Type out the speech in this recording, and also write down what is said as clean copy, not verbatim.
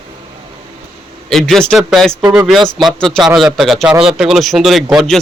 এই ড্রেসটার প্রাইস পড়বে ভিউয়ার্স মাত্র 4000 টাকা। 4000 টাকা হলে সুন্দর এই গর্জিয়াস।